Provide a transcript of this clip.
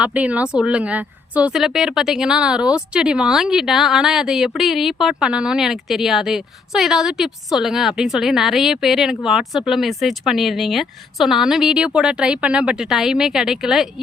அப்படின்லாம் சொல்லுங்கள். ஸோ சில பேர் பார்த்திங்கன்னா, நான் ரோஸ் செடி வாங்கிட்டேன், ஆனால் அதை எப்படி ரீபாட் பண்ணணும்னு எனக்கு தெரியாது, ஸோ ஏதாவது டிப்ஸ் சொல்லுங்கள் அப்படின்னு சொல்லி நிறைய பேர் எனக்கு வாட்ஸ்அப்பில் மெசேஜ் பண்ணியிருந்தீங்க. ஸோ நானும் வீடியோ போட ட்ரை பண்ணேன், பட் டைமே கிடைக்கல.